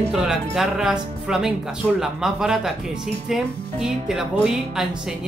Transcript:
Dentro de las guitarras flamencas son las más baratas que existen y te las voy a enseñar.